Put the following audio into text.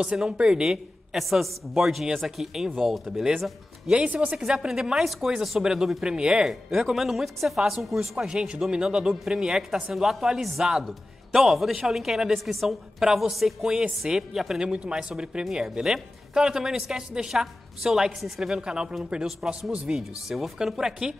Você não perder essas bordinhas aqui em volta, beleza? E aí, se você quiser aprender mais coisas sobre Adobe Premiere, eu recomendo muito que você faça um curso com a gente, Dominando Adobe Premiere, que está sendo atualizado. Então, ó, vou deixar o link aí na descrição para você conhecer e aprender muito mais sobre Premiere, beleza? Claro, também não esquece de deixar o seu like e se inscrever no canal para não perder os próximos vídeos. Eu vou ficando por aqui.